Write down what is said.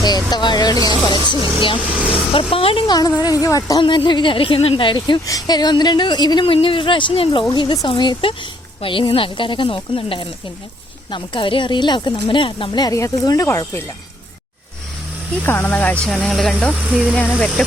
ഏത്തവാഴകൾ ഇങ്ങനെ കുലച്ച് നിൽക്കാം. ഉറപ്പായിട്ടും കാണുന്നവരെനിക്ക് വട്ടാന്ന് തന്നെ വിചാരിക്കുന്നുണ്ടായിരിക്കും. കാര്യം ഒന്ന് രണ്ട് ഇതിന് മുന്നേ ഒരു പ്രാവശ്യം ഞാൻ വ്ലോഗ് ചെയ്ത സമയത്ത് വഴിയിൽ നിന്ന് ആൾക്കാരൊക്കെ നോക്കുന്നുണ്ടായിരുന്നു. പിന്നെ നമുക്കവരെ അറിയില്ല, അവർക്ക് നമ്മളെ അറിയാത്തത് കൊണ്ട് കുഴപ്പമില്ല. ഈ കാണുന്ന കാഴ്ചകൾ നിങ്ങൾ കണ്ടോ? ഇതിനെയാണ് വെറ്റ.